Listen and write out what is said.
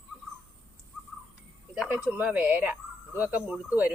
ഇതൊക്കെ ചുമ്മാ വേരാ, ഇതൊക്കെ മുഴുത്ത് വരും.